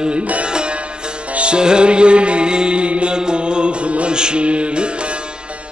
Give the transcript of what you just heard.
Seher yeliyle koklaşır.